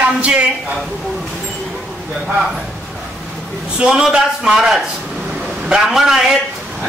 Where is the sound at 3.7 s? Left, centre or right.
Centre.